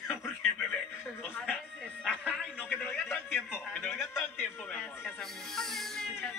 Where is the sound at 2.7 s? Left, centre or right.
Left.